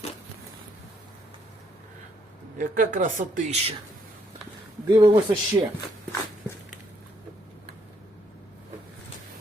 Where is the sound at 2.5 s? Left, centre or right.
Right.